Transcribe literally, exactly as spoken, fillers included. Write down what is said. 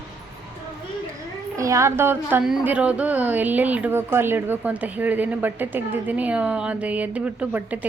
ಯಾರ್ದವ್ರು ತಂದಿರೋದು ಎಲ್ಲೆಲ್ಲಿ ಇಡಬೇಕು ಅಲ್ಲಿ ಇಡಬೇಕು ಅಂತ ಹೇಳಿದ್ದೀನಿ. ಬಟ್ಟೆ ತೆಗ್ದಿದ್ದೀನಿ, ಅದು ಎದ್ದುಬಿಟ್ಟು ಬಟ್ಟೆ ತೆಗ್.